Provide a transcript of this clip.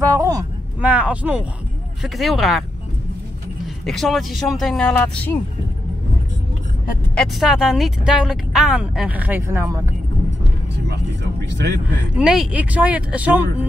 Waarom? Maar alsnog vind ik het heel raar. Ik zal het je zo meteen laten zien. Het staat daar niet duidelijk aan en gegeven namelijk. Je mag niet over die streep heen. Nee, ik zal je het zo...